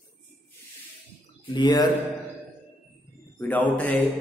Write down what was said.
Clear? कोई doubt है?